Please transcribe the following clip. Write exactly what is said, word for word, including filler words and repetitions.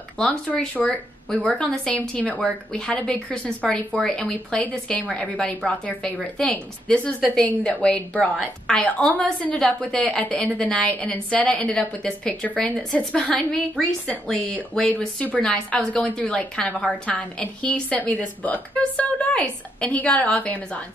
Long story short, we work on the same team at work. We had a big Christmas party for it, and we played this game where everybody brought their favorite things. This was the thing that Wade brought. I almost ended up with it at the end of the night, and instead I ended up with this picture frame that sits behind me. Recently, Wade was super nice. I was going through like kind of a hard time, and he sent me this book. It was so nice, and he got it off Amazon.